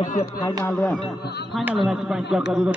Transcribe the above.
Final match ପାଇଁ।